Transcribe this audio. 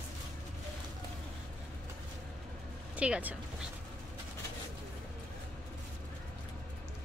ঠিক আছে।